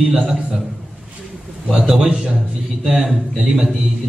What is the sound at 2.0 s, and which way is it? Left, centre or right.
A man's voice, centre.